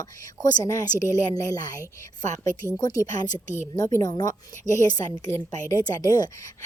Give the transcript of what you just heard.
โฆษณาสิได้แล่นหลายๆ ฝากไปถึงคนที่ผ่านสตรีมเนาะพี่น้องเนาะอย่าเฮ็ดสั้นเกินไปเด้อจ้าเด้อ